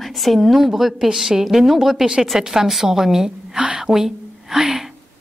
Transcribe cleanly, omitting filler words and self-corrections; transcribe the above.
Ses nombreux péchés, les nombreux péchés de cette femme sont remis. Oui.